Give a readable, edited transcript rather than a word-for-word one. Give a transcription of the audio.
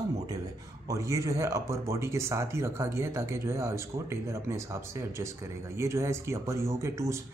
Motive है। और ये जो है अपर बॉडी के साथ ही रखा गया है ताकि जो है आप इसको टेलर अपने हिसाब से एडजस्ट करेगा। ये जो है इसकी अपर योक है, टू।